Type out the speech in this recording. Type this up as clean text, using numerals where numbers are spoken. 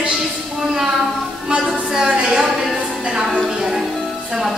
Și spun, mă duc să le iau pentru că sunt în apropiere. Să mă